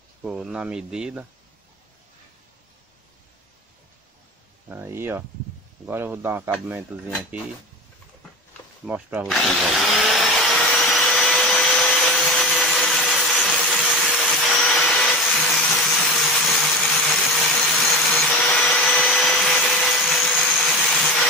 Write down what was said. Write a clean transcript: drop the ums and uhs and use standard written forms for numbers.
Ficou na medida. Aí, ó. Agora eu vou dar um acabamentozinho aqui. Mostro pra vocês aí.